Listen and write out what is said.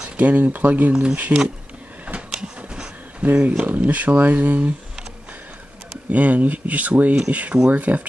Scanning plugins and shit. There you go, initializing. And you just wait, it should work after.